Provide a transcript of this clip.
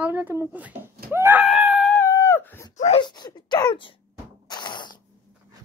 Not to move. No! Please don't!